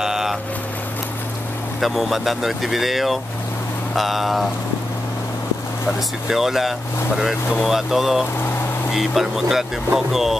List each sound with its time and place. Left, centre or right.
0.0 s boat: centre
1.8 s speech: centre
5.9 s speech: centre